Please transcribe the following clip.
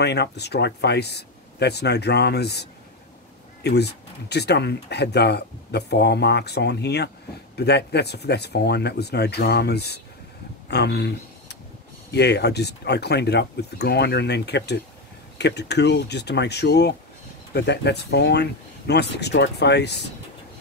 Clean up the strike face. That's no dramas. It was just had the file marks on here, but that's fine. That was no dramas. Yeah, I cleaned it up with the grinder and then kept it cool just to make sure. But that's fine. Nice thick strike face.